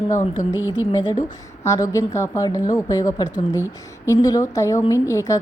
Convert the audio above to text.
ఉంటుంది. ఇది మెదడు ఆరోగ్యం కాపాడడంలో ఉపయోగపడుతుంది. ఇందులో థయోమిన్.